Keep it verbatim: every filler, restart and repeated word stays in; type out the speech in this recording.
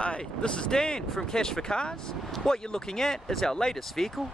Hi, this is Dan from Cash for Cars. What you're looking at is our latest vehicle.